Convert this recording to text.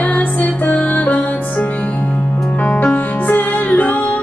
כועסת על עצמי, זה לא.